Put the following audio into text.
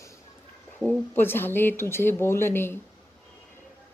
खूप झाले तुझे बोलणे.